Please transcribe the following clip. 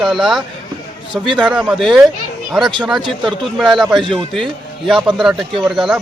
संविधानामध्ये आरक्षणाची तरतूद मिळायला पाहिजे होती या 15% वर्गाला.